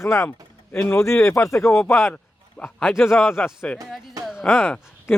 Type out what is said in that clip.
দেখলাম এই নদীর এপার থেকে ওপার হাইটে যাওয়া যাচ্ছে। হ্যাঁ।